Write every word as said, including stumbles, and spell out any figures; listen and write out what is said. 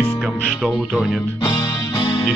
Риском, что утонет.